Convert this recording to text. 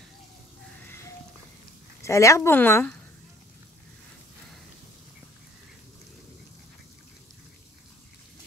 Ça a l'air bon, hein?